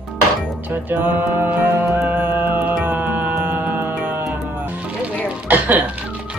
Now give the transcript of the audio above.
Ta-da! You're weird.